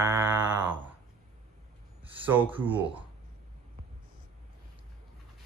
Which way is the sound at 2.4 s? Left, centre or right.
Centre.